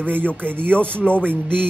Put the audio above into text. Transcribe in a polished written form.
Bello, que Dios lo bendiga.